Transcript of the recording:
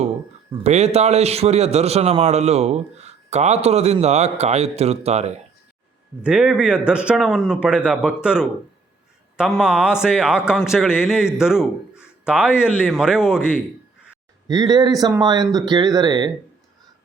ಬೇತಾಳೇಶ್ವರಿಯ ದರ್ಶನ ಮಾಡಲು ಕಾತುರದಿಂದ ಕಾಯುತ್ತಿರುತ್ತಾರೆ. ದೇವಿಯ ದರ್ಶನವನ್ನು ಪಡೆದ ಭಕ್ತರು ತಮ್ಮ ಆಸೆ ಆಕಾಂಕ್ಷೆಗಳೇನೇ ಇದ್ದರೂ ತಾಯಿಯಲ್ಲಿ ಮೊರೆ ಹೋಗಿ ಈಡೇರಿಸಮ್ಮ ಎಂದು ಕೇಳಿದರೆ.